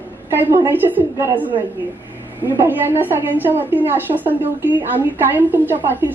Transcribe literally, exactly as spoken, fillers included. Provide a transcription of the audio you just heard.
काही म्हणायचीच गरज नाहीये. मी भैयांना सगळ्यांच्या वतीने आश्वासन देऊ की आम्ही कायम तुमच्या पाठी.